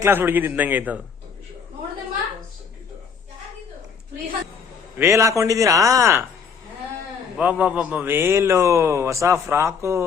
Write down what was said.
Class ಹುಡುಗಿದಿದ್ದಂಗೆ ಐತದು. Veil ಹಾಕೊಂಡಿದ್ದೀರಾ? ಬಾಬಾ ಬಾಬಾ, ವೇಲು, ಹೊಸ frock.